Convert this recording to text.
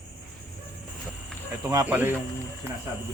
Ito nga pala yung sinasabi ko.